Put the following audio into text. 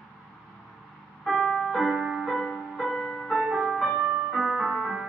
(no speech)